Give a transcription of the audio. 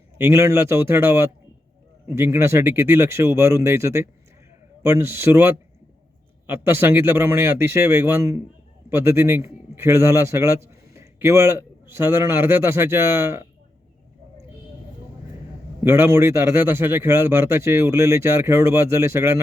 इंग्लंडला चौथ्या डावात जिंकण्यासाठी किती लक्ष उभारून द्यायचं ते. पण सुरुवात आत्ताच सांगितल्याप्रमाणे अतिशय वेगवान पद्धतीने खेळ झाला सगळाच. केवळ साधारण अर्ध्या तासाच्या घडामोडीत, अर्ध्या तासाच्या खेळात भारताचे उरलेले चार खेळाडू बाद झाले. सगळ्यांना.